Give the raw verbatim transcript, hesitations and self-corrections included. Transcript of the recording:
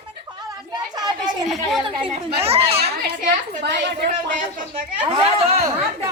కాదు.